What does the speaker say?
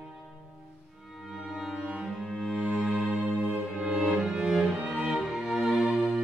(no speech)